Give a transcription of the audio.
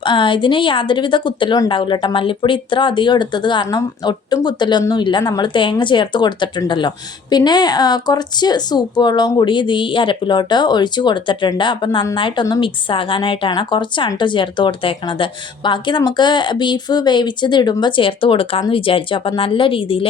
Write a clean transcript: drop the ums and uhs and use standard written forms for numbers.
ഇതിന് യാതൊരുവിധ കുത്തലും ഉണ്ടാവില്ല കേട്ടോ. മല്ലിപ്പൊടി ഇത്ര അധികം എടുത്തത് കാരണം ഒട്ടും കുത്തലൊന്നുമില്ല, നമ്മൾ തേങ്ങ ചേർത്ത് കൊടുത്തിട്ടുണ്ടല്ലോ. പിന്നെ കുറച്ച് സൂപ്പ് വെള്ളവും കൂടി ഇത് ഈ അരപ്പിലോട്ട് ഒഴിച്ച് കൊടുത്തിട്ടുണ്ട്. അപ്പം നന്നായിട്ടൊന്ന് മിക്സ് ആകാനായിട്ടാണ് കുറച്ചാണ് കേട്ടോ ചേർത്ത് കൊടുത്തേക്കണത്. ബാക്കി നമുക്ക് ബീഫ് വേവിച്ചത് ഇടുമ്പോൾ ചേർത്ത് കൊടുക്കാമെന്ന് വിചാരിച്ചു. അപ്പം നല്ല രീതിയിൽ.